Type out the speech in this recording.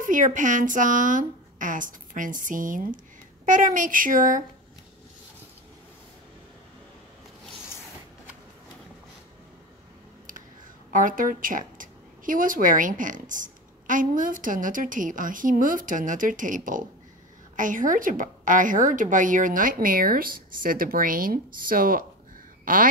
Your pants on? Asked Francine. Better make sure. Arthur checked. He was wearing pants. I moved to another table. He moved to another table. I heard about your nightmares, said the brain. So I